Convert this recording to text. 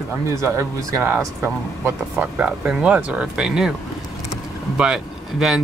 Them because I was gonna ask them what the fuck that thing was, or if they knew. But then